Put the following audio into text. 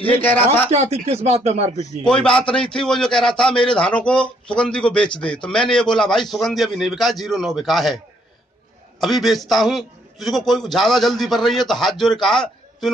ये कह रहा था क्या थी, किस बात पे मारपीट की? कोई बात नहीं थी। वो जो कह रहा था मेरे धानों को सुगंधी को बेच दे, तो मैंने ये बोला भाई सुगंधी अभी नहीं बिका, 09 बिका है, अभी बेचता हूँ, तुझको कोई ज्यादा जल्दी पड़ रही है तो हाथ जोड़ कहा।